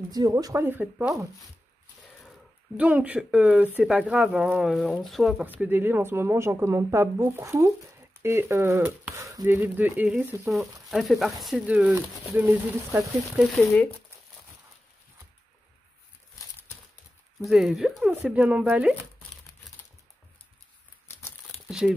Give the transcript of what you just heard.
10 euros, je crois, les frais de port. Donc, c'est pas grave hein, en soi, parce que des livres, en ce moment, j'en commande pas beaucoup. Et les livres de Eri, elle fait partie de mes illustratrices préférées. Vous avez vu comment c'est bien emballé? J'ai